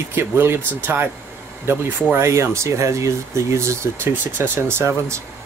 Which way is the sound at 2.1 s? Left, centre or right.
Right.